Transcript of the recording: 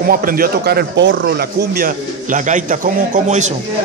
¿Cómo aprendió a tocar el porro, la cumbia, la gaita? ¿Cómo hizo?